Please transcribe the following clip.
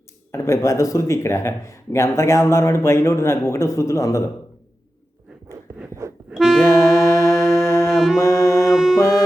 అంటే పెద్ద శృతి ఇక్కడ గంతగాంధారం అంటే పైన నాకు ఒకటే శృతిలో అందదు. గ మ ప.